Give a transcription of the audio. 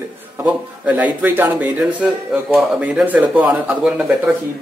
അപ്പം light weight ആണ്, maintenance എളുപ്പമാണ്, അതുപോലെ തന്നെ ബെറ്റർ ഹീറ്റ്.